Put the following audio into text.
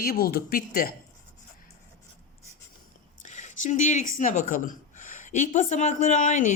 Bulduk. Bitti. Şimdi diğer ikisine bakalım. İlk basamakları aynı.